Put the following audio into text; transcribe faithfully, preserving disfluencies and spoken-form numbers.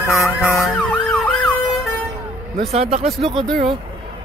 No Santa Claus, look over there, oh.